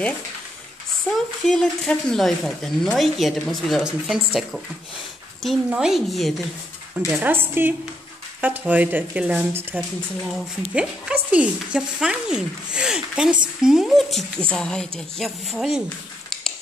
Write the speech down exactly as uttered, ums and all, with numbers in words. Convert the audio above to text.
So viele Treppenläufer. Der Neugierde muss wieder aus dem Fenster gucken. Die Neugierde. Und der Rasti hat heute gelernt, Treppen zu laufen. Ja, Rasti, ja fein. Ganz mutig ist er heute. Jawohl.